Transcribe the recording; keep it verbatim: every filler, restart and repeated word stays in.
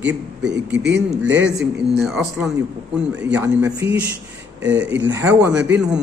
الجيب الجيبين لازم ان أصلا يكون يعني مفيش آه، الهواء ما بينهم.